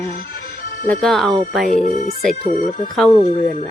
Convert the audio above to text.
แล้วก็เอาไปใส่ถุงแล้วก็เข้าโรงเรือนไว้